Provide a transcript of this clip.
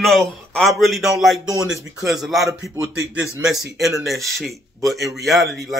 I really don't like doing this because a lot of people think this messy internet shit. But in reality,